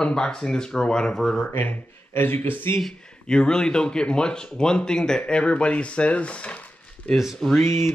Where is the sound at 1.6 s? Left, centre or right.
Left.